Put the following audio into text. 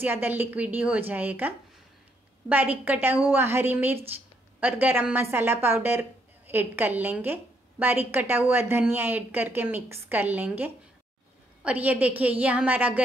ज़्यादा लिक्विड ही हो जाएगा। बारीक कटा हुआ हरी मिर्च और गरम मसाला पाउडर ऐड कर लेंगे। बारीक कटा हुआ धनिया ऐड करके मिक्स कर लेंगे। और ये देखिए, ये हमारा।